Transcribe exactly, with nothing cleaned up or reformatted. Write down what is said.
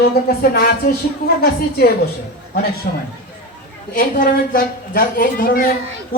কাছে না চেয়ে শিক্ষকের কাছেই চেয়ে বসে অনেক সময়। এই ধরনের এই ধরনের।